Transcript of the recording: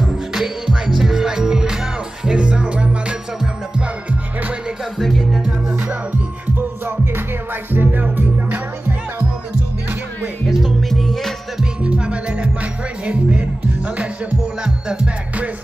Beating my chest like King Kong. It's on, wrap my lips around the 40. And when it comes to getting another stogie, fools all kick in like Shinobi. No, me ain't my homie to begin with. It's too many hands to be. Probably let my friend hit it. Unless you pull out the fat Chris.